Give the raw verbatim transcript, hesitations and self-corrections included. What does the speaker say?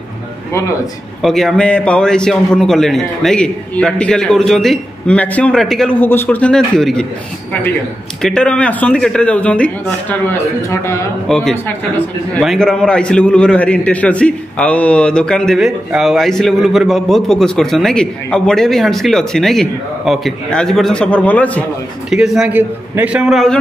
ଭଲ ଅଛି। ଓକେ, ଆମେ power IC on phone କଲେଣି, ନାଇଁ କି? ପ୍ରାକ୍ଟିକାଲି କରୁଛନ୍ତି, ମ୍ୟାକ୍ସିମମ୍ ପ୍ରାକ୍ଟିକାଲକୁ ଫୋକସ୍ କରୁଛନ୍ତି ନା ଥିଓରି କି? ପ୍ରାକ୍ଟିକାଲ। କେଟାରୁ ଆମେ ଆସୁଛନ୍ତି, କେଟାରେ ଯାଉଛନ୍ତି? ଦଶଟାରୁ ଆସୁଛୁ, ଛଅଟା। ଓକେ। ସାଢ଼େ ଛଅଟା, ସାଢ଼େ ଛଅଟା। ଭାଇଙ୍କର ଆମର ଆଇସି ଲେବୁଲ୍ ଉପରେ ଭାରି ଇଣ୍ଟରେଷ୍ଟ ଅଛି ଆଉ ଦୋକାନ ଦେବେ ଆଉ ଆଇସି ଲେବୁଲ୍ ଉପରେ ବହୁତ ଫୋକସ୍ କରୁଛନ୍ତି, ନାଇଁ କି? ଆଉ ବଢ଼ିଆ ବି ହ୍ୟାଣ୍ଡ ସ୍କିଲ୍ ଅଛି, ନାଇଁ କି? ଓକେ, ଆଜି ପର୍ଯ୍ୟନ୍ତ ସଫର ଭଲ ଅଛି। ଠିକ୍ ଅଛି, thank you. Next ଆମର ଆଉ ଜଣେ।